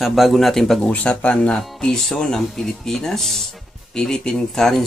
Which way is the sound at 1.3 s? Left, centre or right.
Centre.